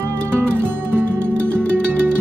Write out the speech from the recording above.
(no speech)